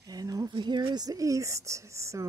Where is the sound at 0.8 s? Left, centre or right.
Right.